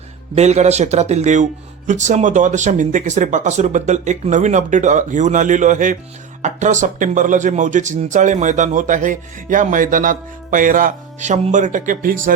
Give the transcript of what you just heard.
बैलगाडा क्षेत्रातील देव वृत्सम द्वादशम हिंदकेसरी बकासूरबद्दल एक नवीन अपडेट घेऊन आलेलो आहे. 18 सप्टेंबरला जे मौजे चिंचाळे मैदान होत आहे, या मैदानात पैरा 100% फिक्स.